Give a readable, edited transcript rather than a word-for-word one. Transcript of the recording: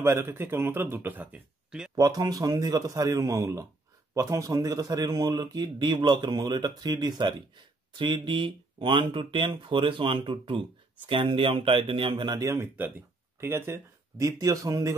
বাইরের কক্ষে কেবলমাত্র দুটো থাকে। ক্লিয়ার? প্রথম সন্ধিগত সারির মৌল, প্রথম সন্ধিগত সারির মৌল কি? ডি ব্লকের মৌল, এটা 3D সারি, 3d 1 to 10, 4s 1 to 2, scandium, titanium, vanadium ইত্যাদি। ঠিক আছে। দ্বিতীয় সন্ধিগত